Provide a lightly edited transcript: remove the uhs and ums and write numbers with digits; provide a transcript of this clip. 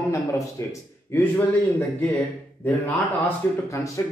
Number of states. Usually in the gate, they will not ask you to construct.